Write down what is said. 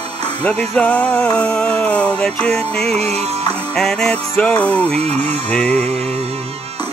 Love is all that you need, and it's so easy.